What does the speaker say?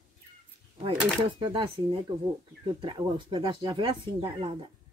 Olha, esses são os pedacinhos, né? Que eu vou. Os pedaços já vem assim, lá.